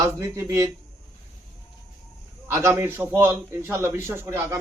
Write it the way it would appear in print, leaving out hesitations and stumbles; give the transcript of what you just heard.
রাজনীতিবিদ আগামীর সফল, ইনশাল্লাহ বিশ্বাস করি আগামী।